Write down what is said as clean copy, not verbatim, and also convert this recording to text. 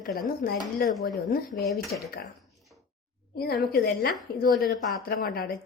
കിടന്ന് നല്ലതുപോലെ ഒന്ന് വേവിച്ചെടുക്കണം. ഇനി നമുക്കിതെല്ലാം ഇതുപോലൊരു പാത്രം കൊണ്ട്.